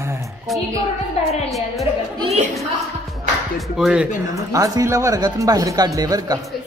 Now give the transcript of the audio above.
ई करूनच बाहेर आली आज वर्गात. होय, आज हिला वर्गातून बाहेर काढले बर का.